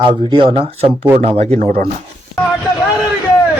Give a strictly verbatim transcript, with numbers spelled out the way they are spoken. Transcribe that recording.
ಆ ವಿಡಿಯೋನ ಸಂಪೂರ್ಣವಾಗಿ ನೋಡೋಣ. ಆಟಗಾರರಿಗೆ.